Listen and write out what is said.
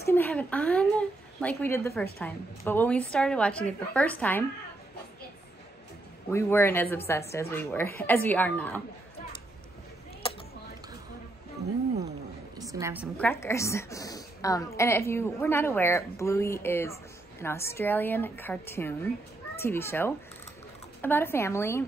Gonna have it on like we did the first time. But when we started watching it the first time, we weren't as obsessed as we are now. Just gonna have some crackers. And if you were not aware, Bluey is an Australian cartoon TV show about a family.